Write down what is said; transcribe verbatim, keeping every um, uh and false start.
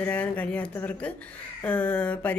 ഹാജരാകാൻ കഴിയാത്തവർക്ക്.